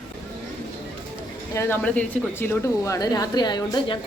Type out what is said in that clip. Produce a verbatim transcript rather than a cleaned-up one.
അങ്ങനെ നമ്മൾ തിരിച്ച് കൊച്ചിയിലോട്ട് പോവാണ്. രാത്രി ആയതുകൊണ്ട് ഞാൻ.